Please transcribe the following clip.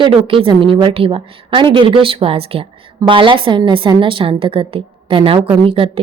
डोके जमिनीवर ठेवा आणि दीर्घ श्वास घ्या. बालासन नसांना शांत करते, तणाव कमी करते.